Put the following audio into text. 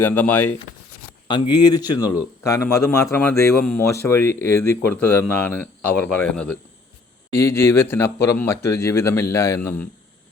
ഗ്രന്ഥമായി അംഗീകരിച്ചിരുന്നുള്ളൂ. കാരണം അത് മാത്രമാണ് ദൈവം മോശ വഴി എഴുതി കൊടുത്തതെന്നാണ് അവർ പറയുന്നത്. ഈ ജീവിതത്തിനപ്പുറം മറ്റൊരു ജീവിതമില്ല എന്നും.